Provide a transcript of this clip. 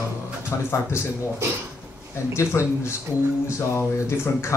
25% more. And different schools or different.